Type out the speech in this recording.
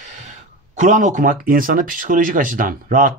Kur'an okumak insanı psikolojik açıdan rahat.